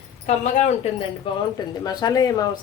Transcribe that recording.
కమ్మగా ఉంటుందండి, బాగుంటుంది. మసాలా ఏం అవసరం.